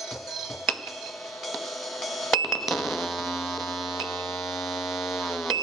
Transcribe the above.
(no speech)